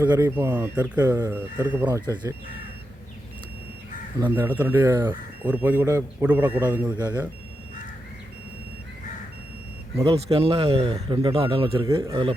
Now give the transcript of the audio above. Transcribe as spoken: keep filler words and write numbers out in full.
கருவி இப்போ தெற்கு தெற்கு புறம் வச்சாச்சு. அந்த இடத்தினுடைய ஒரு பகுதி கூட விடுபடக்கூடாதுங்கிறதுக்காக முதல் ஸ்கேனில் ரெண்டு இடம் அடையாளம் வச்சுருக்கு. அதில்.